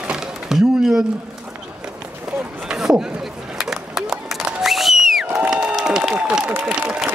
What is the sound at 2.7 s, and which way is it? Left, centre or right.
Speech, centre.